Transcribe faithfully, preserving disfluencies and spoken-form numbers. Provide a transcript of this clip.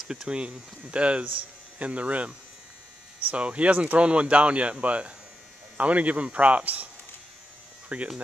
Between Dez and the rim. So he hasn't thrown one down yet, but I'm gonna give him props for getting that.